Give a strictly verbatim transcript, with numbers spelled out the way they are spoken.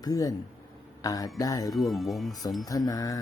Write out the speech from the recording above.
พื่อน อาจได้ร่วมวงสนทนา